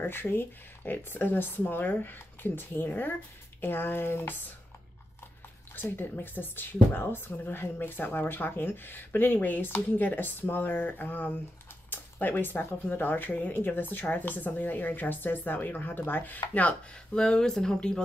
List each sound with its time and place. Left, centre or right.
0.0 s a woman's voice: left
5.8 s a woman's voice: left
11.9 s a sound: left
12.9 s a woman's voice: left
17.1 s speech: centre